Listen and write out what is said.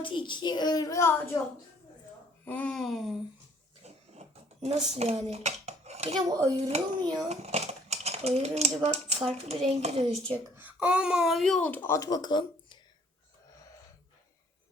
İkiye ayır ve ağacı at. Nasıl yani? Bir de bu ayırıyor mu ya? Ayırınca bak farklı bir renge dönüşecek. Aa, mavi oldu. At bakalım.